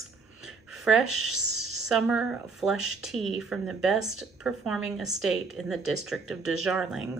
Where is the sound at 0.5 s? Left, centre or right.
Left.